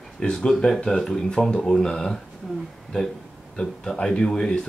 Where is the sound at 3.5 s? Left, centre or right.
Centre.